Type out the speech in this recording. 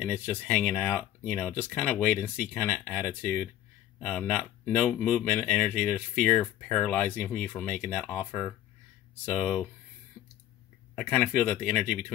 And it's just hanging out, you know, just kind of wait and see kind of attitude. No movement energy. There's fear of paralyzing you from making that offer. So I kind of feel that the energy between